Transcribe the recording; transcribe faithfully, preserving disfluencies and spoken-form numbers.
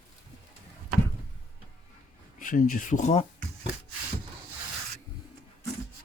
Wszędzie sucho.